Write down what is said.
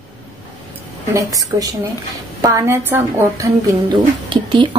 Next question आहे, पाण्याचा गोठण बिंदू किती?